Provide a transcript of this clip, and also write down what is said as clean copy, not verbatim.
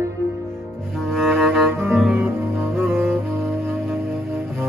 (no speech)